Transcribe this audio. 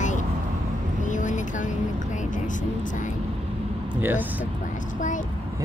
You want to come in the craters inside? Yes. With the flashlight?